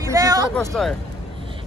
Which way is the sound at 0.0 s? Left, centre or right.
Centre.